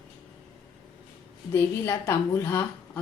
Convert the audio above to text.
देवीला तांबूल हा.